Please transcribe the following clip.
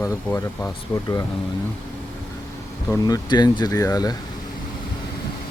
അത് പോരെ, പാസ്പോർട്ട് വേണമെന്ന് പറഞ്ഞു. 95 റിയാൽ.